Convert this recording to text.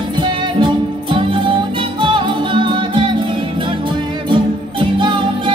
Cielo con una copa de vino nuevo y con